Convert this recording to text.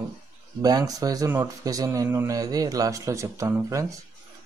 Banks wise notification ఎన్ని ఉన్నాయో లాస్ట్లో చెప్తాను ఫ్రెండ్స్.